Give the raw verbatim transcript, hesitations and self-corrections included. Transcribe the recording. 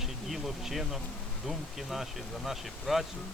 Діло, вчинок, думки наші, за нашу працю.